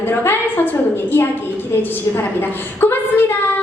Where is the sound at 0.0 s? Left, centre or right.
Left.